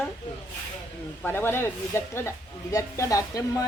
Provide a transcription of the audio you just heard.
പല പല വിദഗ്ധ ഡോക്ടർമാർ.